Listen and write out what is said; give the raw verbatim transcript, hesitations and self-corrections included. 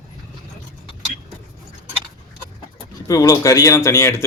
இப்போ இவ்வளோ கறியெல்லாம் தனியாக எடுத்து.